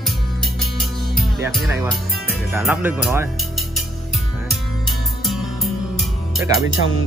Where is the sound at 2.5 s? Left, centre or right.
Centre.